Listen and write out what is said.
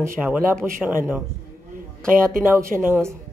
Siya. Wala po siyang ano. Kaya tinawag siya ng